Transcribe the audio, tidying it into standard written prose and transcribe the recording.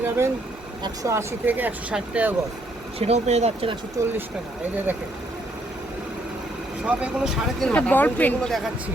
যাবেন 180 থেকে 160 টাকা গজ, সেটাও পেয়ে যাচ্ছেন 140 টাকা। এই যে দেখেন, সব এগুলো 3.5 হাত। এটা ball print। এখন যেগুলো দেখাচ্ছি।